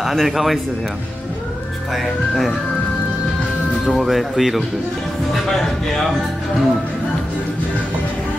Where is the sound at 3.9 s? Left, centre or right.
Centre.